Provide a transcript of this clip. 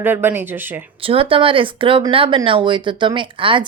બની જશે. જો તમારે સ્ક્રબ ના બનાવવું હોય તો તમે આ જ